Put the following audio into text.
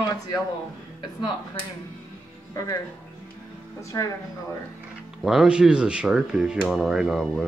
No, it's yellow. It's not cream. Okay. Let's try a different color. Why don't you use a Sharpie if you want to write on a balloon?